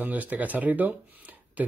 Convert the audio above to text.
Este cacharrito.